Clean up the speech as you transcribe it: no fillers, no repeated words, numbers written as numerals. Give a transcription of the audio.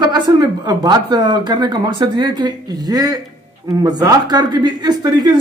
असल में बात करने का मकसद ये है कि ये मजाक करके भी इस तरीके से।